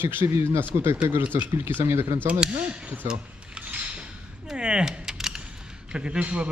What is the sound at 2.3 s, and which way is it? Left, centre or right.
Speech, right.